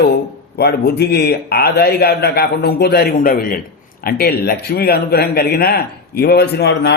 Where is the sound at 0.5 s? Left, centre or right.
Left.